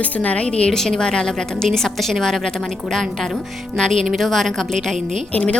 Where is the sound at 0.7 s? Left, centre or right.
Centre.